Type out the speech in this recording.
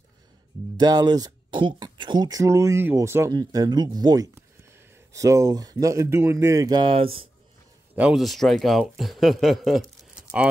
Dallas Kuechly or something, and Luke Voit. So, nothing doing there, guys. That was a strikeout.